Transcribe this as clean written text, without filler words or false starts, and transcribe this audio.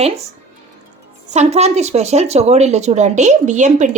Friends, Sankranti special చగోడీలు చూడండి. బియ్యం పిండి.